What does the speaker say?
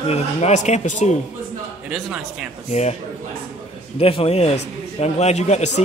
Nice campus, too. It is a nice campus. Yeah, definitely is. I'm glad you got to see.